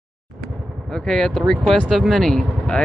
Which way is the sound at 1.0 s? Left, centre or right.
Centre.